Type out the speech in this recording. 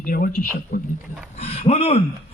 देवाची शपथ घेतली. म्हणून.